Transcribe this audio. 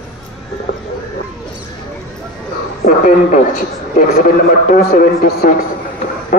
Open beach, exhibit number 276.